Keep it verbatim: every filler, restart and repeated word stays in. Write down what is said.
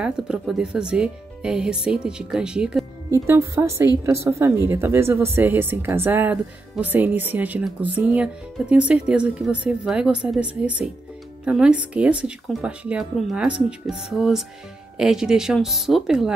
Para poder fazer é, receita de canjica. Então faça aí para sua família. Talvez você é recém-casado, você é iniciante na cozinha, eu tenho certeza que você vai gostar dessa receita. Então não esqueça de compartilhar para o máximo de pessoas, é, de deixar um super like.